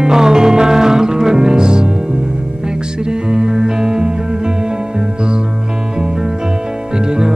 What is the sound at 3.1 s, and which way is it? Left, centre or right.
Music, centre.